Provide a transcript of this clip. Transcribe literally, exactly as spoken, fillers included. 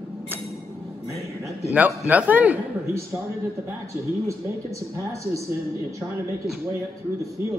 Man, that thing. Nope, nothing? Remember, he started at the back, so he was making some passes and, and trying to make his way up through the field.